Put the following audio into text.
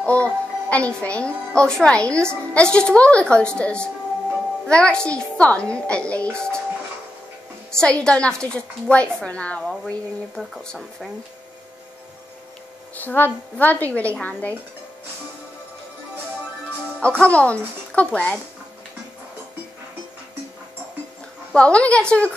Or anything, or trains. There's just roller coasters. They're actually fun, at least. So you don't have to just wait for an hour reading your book or something. So that'd be really handy. Oh, come on, Cobweb. Well, I want to get to the